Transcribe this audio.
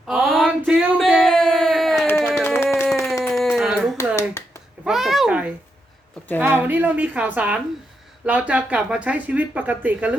On Tuesday ไอ้ปอนจะลุก ลุกเลยไอ้ปอนตกใจ ตกใจ วันนี้เรามีข่าวสาร เราจะกลับมาใช้ชีวิตปกติกันหรือ